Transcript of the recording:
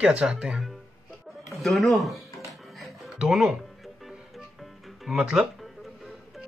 क्या चाहते हैं? दोनों। दोनों मतलब?